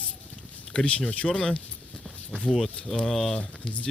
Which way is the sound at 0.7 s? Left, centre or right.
Left.